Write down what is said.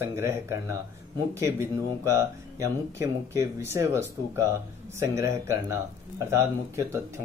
संग्रह करना, मुख्य बिंदुओं का या मुख्य मुख्य विषय वस्तु का संग्रह करना, अर्थात मुख्य तथ्यों।